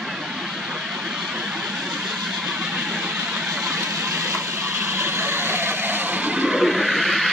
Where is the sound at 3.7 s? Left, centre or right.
Right.